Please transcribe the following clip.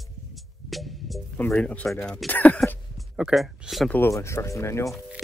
I'm reading upside down. Okay, just simple little instruction manual.